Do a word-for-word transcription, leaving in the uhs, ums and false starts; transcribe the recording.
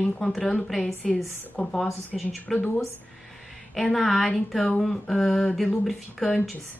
Encontrando para esses compostos que a gente produz é na área, então, de lubrificantes.